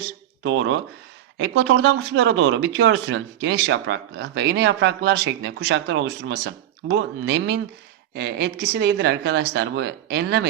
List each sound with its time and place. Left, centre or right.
0.4 s speech: right